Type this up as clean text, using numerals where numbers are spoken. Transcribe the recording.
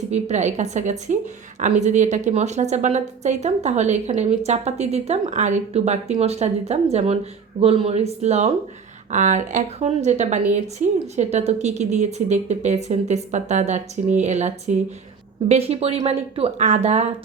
প্রায় কাছাকাছি। আমি যদি এটাকে মশলা চা বানাতে চাইতাম তাহলে এখানে আমি চাপাতি দিতাম আর একটু বাড়তি মশলা দিতাম, যেমন গোলমরিচ, লং। আর এখন যেটা বানিয়েছি সেটা তো কি কি দিয়েছি দেখতে পেয়েছেন, তেজপাতা, দারচিনি, এলাচি, বেশি পরিমাণ একটু আদা।